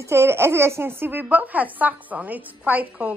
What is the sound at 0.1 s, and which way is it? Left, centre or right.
A woman's voice, right.